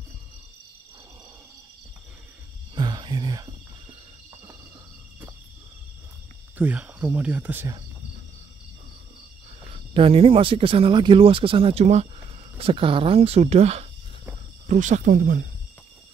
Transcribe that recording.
Nah, ini ya. Tuh ya, rumah di atas ya. Dan ini masih ke sana lagi, luas ke sana, cuma sekarang sudah rusak, teman-teman.